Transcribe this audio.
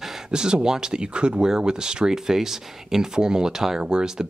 This is a watch that you could wear with a straight face in formal attire, whereas the